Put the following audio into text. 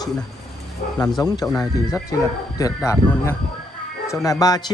Chị này. Làm giống chậu này thì rất chi là tuyệt đạt luôn nhá. Chậu này 3 triệu.